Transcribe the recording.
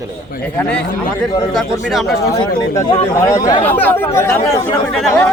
এখানে আমাদের নেতা কর্মীরা আমরা।